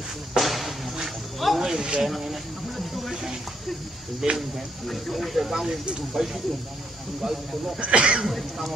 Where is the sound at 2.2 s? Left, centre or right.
Centre.